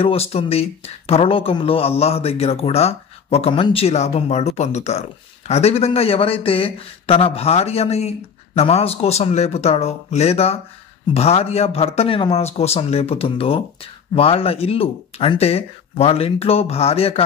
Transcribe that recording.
వస్తుంది. పరలోకంలో అల్లాహ్ దగ్గర కూడా ఒక మంచి లాభం వాళ్ళు పొందుతారు. అదేవిధంగా ఎవరైతే తన భార్యని నమాజ్ కోసం లేపుతాడో లేదా భార్య భర్తని నమాజ్ కోసం లేపుతుందో వాళ్ళ ఇల్లు అంటే వాళ్ళ ఇంట్లో భార్య.